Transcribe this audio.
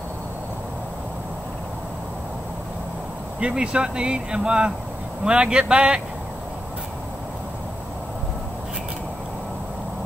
Give me something to eat, and when I get back,